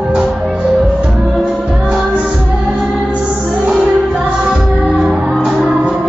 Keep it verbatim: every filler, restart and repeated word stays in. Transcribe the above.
I finally got the strength to say goodbye.